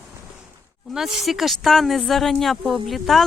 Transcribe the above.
У нас всі каштани зарання пооблітали.